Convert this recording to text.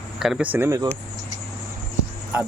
కనిపిస్తుంది మీకు.